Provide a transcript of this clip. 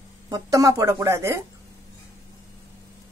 மொத்தமாக போடக்கூடாது.